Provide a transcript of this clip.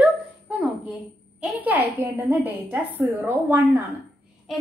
ഇപ്പൊ നോക്കിയേ, എനിക്ക് അയക്കേണ്ടുന്ന ഡേറ്റ 0 1 ആണ്.